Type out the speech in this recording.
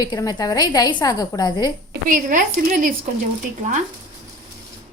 வைக்கிறோமே தவிர இது ஐஸ் ஆகக்கூடாது. இப்போ இதில் சில்வர் லீவ்ஸ் கொஞ்சம் ஊற்றிக்கலாம்.